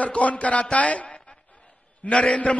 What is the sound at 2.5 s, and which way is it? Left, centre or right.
Speech, left.